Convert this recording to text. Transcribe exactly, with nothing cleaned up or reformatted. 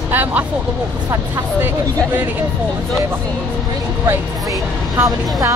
Um, I thought the walk was fantastic. It was really informative. I thought it was really great to see how many thousands.